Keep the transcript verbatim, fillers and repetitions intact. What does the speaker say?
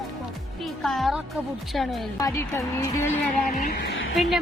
കൊട്ടി കയറൊക്കെ പിടിച്ചാണ് വരുന്നത്. ആദ്യത്തെ വീഡിയോയിൽ വരാന് പിന്നെ.